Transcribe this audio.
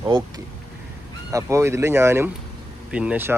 okay, അപ്പോൾ ഇതിൽ ഞാനും പിന്നെ